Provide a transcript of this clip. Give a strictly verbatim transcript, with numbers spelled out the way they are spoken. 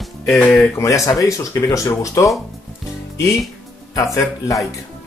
Eh, como ya sabéis, suscribiros si os gustó y hacer like.